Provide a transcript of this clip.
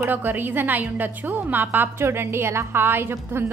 కూడా ఒక రీజన్ అయి ఉండొచ్చు. మా పాప చూడండి ఎలా హాయ్ చెప్తుందో.